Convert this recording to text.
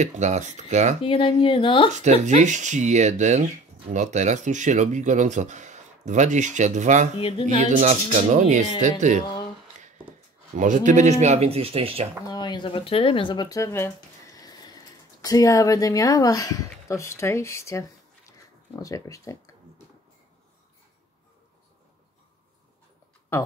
15. Jeden nie, no. 41. No teraz już się robi gorąco. 22 i 11. No niestety. No. Może ty będziesz miała więcej szczęścia. No i zobaczymy, zobaczymy. Czy ja będę miała to szczęście. Może jakoś tak. O.